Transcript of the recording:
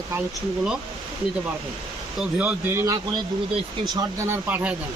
কালেকশনগুলো নিতে পারবেন। তো ভিউয়ার্স, দেরি না করে দ্রুত স্ক্রিনশট দেন আর পাঠিয়ে দেন।